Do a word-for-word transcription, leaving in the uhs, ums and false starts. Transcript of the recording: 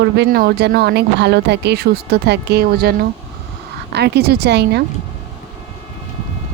করবেন ও যেন অনেক ভালো থাকে, সুস্থ থাকে, ও যেন, আর কিছু চাই না।